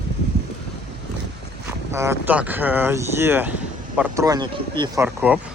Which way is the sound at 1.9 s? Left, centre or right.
Centre.